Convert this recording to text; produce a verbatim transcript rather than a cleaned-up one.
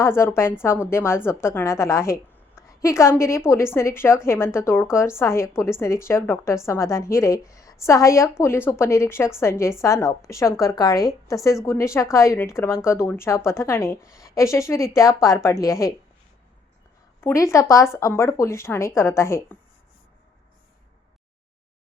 हजार रुपयांचा मुद्देमाल जप्त करण्यात आला आहे. ही कामगिरी पोलीस निरीक्षक हेमंत तोडकर, सहाय्यक पोलीस निरीक्षक डॉक्टर समाधान हिरे, सहाय्यक पोलीस उपनिरीक्षक संजय सानप, शंकर काळे तसेच गुन्हे शाखा युनिट क्रमांक दोनच्या पथकाने यशस्वीरित्या पार पाडली आहे. पुढील तपास अंबड पोलीस ठाणे करत आहे.